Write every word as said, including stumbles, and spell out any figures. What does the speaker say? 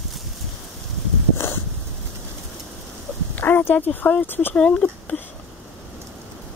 Alter, der hat hier voll zwischendrin gebissen.